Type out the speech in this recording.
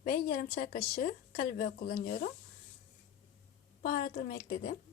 Ve yarım çay kaşığı karabiber kullanıyorum. Baharatlarımı ekledim.